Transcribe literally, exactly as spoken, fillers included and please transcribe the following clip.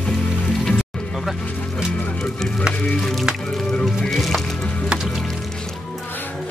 Dobre.